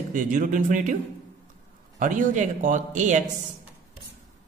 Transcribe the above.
सकते हैं 0 to infinity, और ये हो जाएगा cos a x।